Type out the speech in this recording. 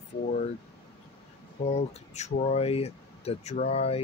Ford, Polk, Troy, the Dry.